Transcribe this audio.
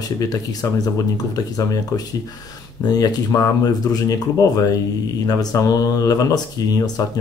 Siebie takich samych zawodników, takiej samej jakości, jakich mam w drużynie klubowej. I nawet sam Lewandowski ostatnio.